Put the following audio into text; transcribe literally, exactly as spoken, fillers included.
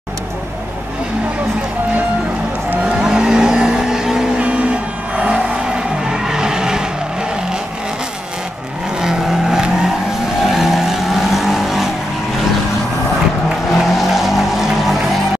(no speech)